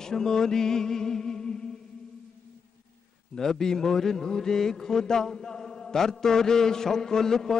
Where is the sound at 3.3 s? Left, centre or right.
Centre.